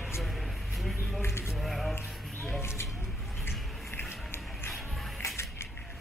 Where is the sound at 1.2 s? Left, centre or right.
Left.